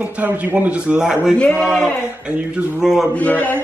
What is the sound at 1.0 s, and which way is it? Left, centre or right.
Speech, centre.